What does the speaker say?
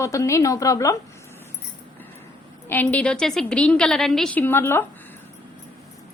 పోతుంది, no problem. And ఇది వచ్చేసి గ్రీన్ కలర్ అండి, షిమ్మర్లో.